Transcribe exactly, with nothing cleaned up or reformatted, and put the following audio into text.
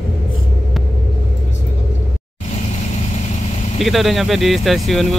Ini kita udah nyampe di stasiun.